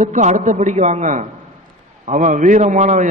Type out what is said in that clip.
அதுக்கு அடுத்தபடிக்கு வாங்க. அவன் வீரமானவன்.